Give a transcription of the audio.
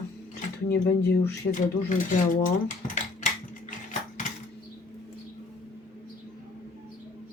Czy tu nie będzie już się za dużo działo?